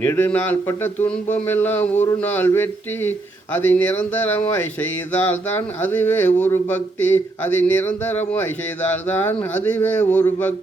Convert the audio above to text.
நெடுநாள் பட்ட துன்பமெல்லாம் ஒரு நாள் வெற்றி. அதை நிரந்தரமாய் செய்தால்தான் அதுவே ஒரு பக்தி. அதை நிரந்தரமாய் செய்தால்தான் அதுவே ஒரு பக்தி.